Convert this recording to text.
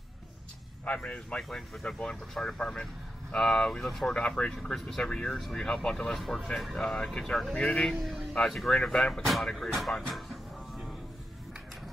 Hi, my name is Mike Lynch with the Bolingbrook Fire Department. We look forward to Operation Christmas every year, so we help out the less fortunate kids in our community. It's a great event with a lot of great sponsors.